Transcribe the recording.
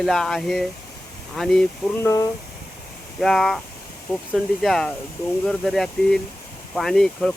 आहे आणि पूर्ण या फोफसंडीच्या डोंगर दऱ्यातील पाणी.